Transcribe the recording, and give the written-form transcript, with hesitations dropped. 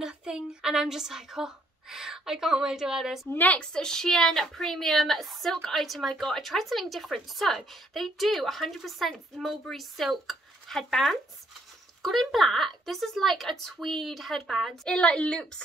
Nothing. And I'm just like, oh, I can't wait to wear this. Next Shein premium silk item I got. I tried something different. So they do 100% mulberry silk headbands. Got in black. This is like a tweed headband. It like loops.